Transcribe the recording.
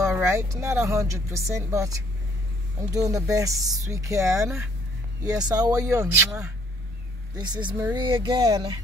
All right, not 100%, but I'm doing the best we can. Yes, how are you? This is Marie again.